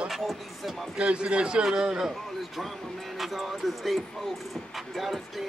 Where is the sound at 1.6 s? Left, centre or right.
Right.